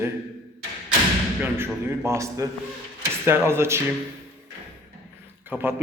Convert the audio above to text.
Görmüş olduğunuz gibi bastı. İster az açayım. Kapatma.